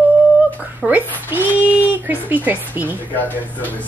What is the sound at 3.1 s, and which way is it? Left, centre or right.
Speech, left.